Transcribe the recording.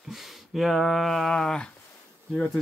いやー、10月。